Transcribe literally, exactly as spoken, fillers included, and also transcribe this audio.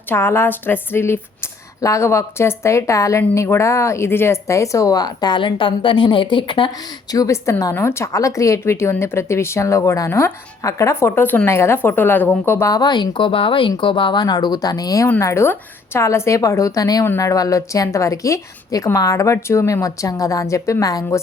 చాలా stress relief లాగా work చేస్తాయి, టాలెంట్ని కూడా ఇది చేస్తాయి. సో టాలెంట్ అంతా నేనైతే ఇక్కడ చూపిస్తున్నాను. చాలా క్రియేటివిటీ ఉంది ప్రతి విషయంలో కూడాను. అక్కడ ఫొటోస్ ఉన్నాయి కదా, ఫోటోలు అది ఇంకో బావ, ఇంకో బావ, ఇంకో బావ అని అడుగుతానే ఉన్నాడు. చాలాసేపు అడుగుతూనే ఉన్నాడు వాళ్ళు వచ్చేంత వరకు. ఇక మా ఆడపడుచు మేము వచ్చాం కదా అని చెప్పి మ్యాంగోస్.